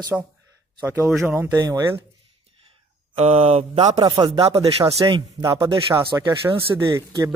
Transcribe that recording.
Pessoal. Só que hoje eu não tenho ele. Dá para deixar sem? Dá para deixar, só que a chance de quebrar.